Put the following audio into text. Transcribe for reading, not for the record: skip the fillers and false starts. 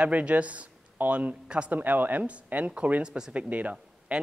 Leverages on custom LLMs and Korean-specific data.